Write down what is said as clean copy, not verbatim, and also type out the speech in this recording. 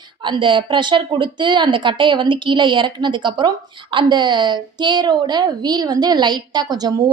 அந்த ப்ரெஷர் கொடுத்து அந்த கட்டையை வந்து கீழே இறக்குனதுக்கப்புறம் அந்த தேரோட வீல் வந்து லைட்டாக கொஞ்சம் மூவ்.